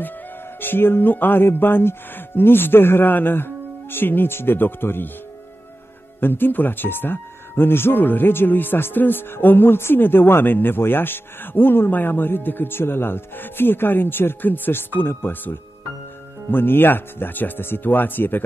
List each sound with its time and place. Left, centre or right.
0.6 s speech: left
6.2 s speech: left